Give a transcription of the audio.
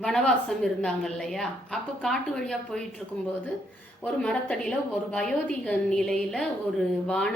வனவாசம் இருந்தாங்க இல்லையா? அப்போ காட்டு வழியாக போயிட்டு இருக்கும்போது ஒரு மரத்தடியில் ஒரு வயோதிக நிலையில் ஒரு